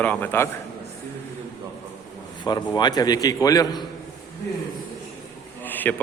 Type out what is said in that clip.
Рами, так? Фарбувати. А в який колір? Ще.